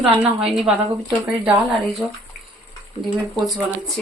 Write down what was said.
রান্না হয়নি, বাঁধাকপির তরকারি, ডাল আর এই যে ডিমের পোচ বানাচ্ছি।